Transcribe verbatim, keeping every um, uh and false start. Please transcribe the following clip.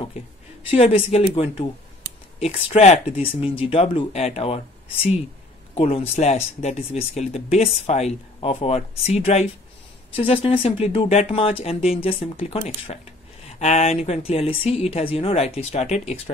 Okay, so you are basically going to extract this MinGW at our C colon slash, that is basically the base file of our C drive. So just you know simply do that much and then just click on extract, and you can clearly see it has you know rightly started extracting.